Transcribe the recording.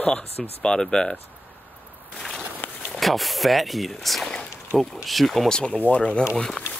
Awesome spotted bass. Look how fat he is. Oh, shoot, almost went in the water on that one.